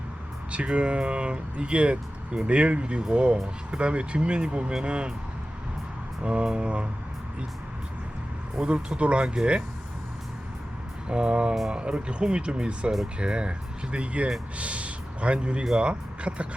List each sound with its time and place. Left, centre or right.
0.5 s speech: right
6.2 s speech: right
8.6 s speech: centre
9.0 s speech: right
11.1 s speech: right